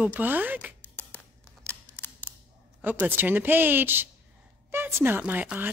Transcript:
Bug. Oh, let's turn the page. That's not my